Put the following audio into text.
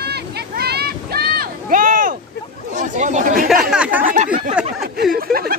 Get set, go! Go!